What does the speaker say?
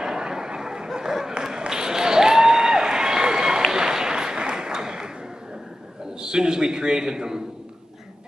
And as soon as we created them,